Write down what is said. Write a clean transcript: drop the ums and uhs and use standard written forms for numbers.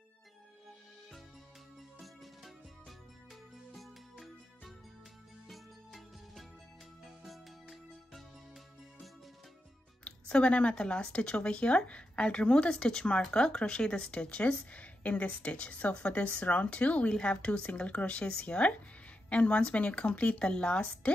So when I'm at the last stitch over here, I'll remove the stitch marker, crochet the stitches in this stitch. So for this round 2, we'll have 2 single crochets here. And once when you complete the last stitch,